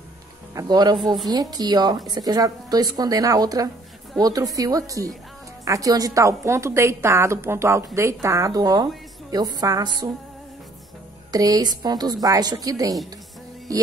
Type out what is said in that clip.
Agora, eu vou vir aqui, ó. Esse aqui eu já tô escondendo o outro fio aqui. Aqui onde tá o ponto deitado, ponto alto deitado, ó. Eu faço 3 pontos baixos aqui dentro. E